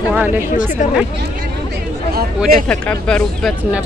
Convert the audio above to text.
ዐለይሂ ወሰለም ወደ ተቀበሩበት።